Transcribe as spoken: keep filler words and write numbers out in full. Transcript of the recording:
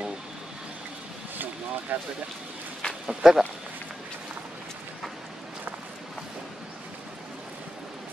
មកហែទឹក ទឹក។